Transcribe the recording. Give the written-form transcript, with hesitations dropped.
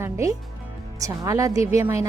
అండి. చాలా దివ్యమైన.